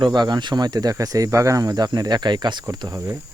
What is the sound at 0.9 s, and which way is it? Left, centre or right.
Speech, right.